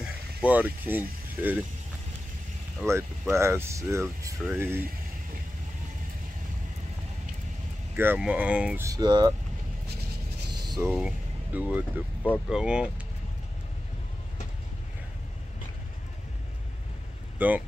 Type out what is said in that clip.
Barter King Petty. I like to buy, sell, trade. Got my own shop, so do what the fuck I want. Dump.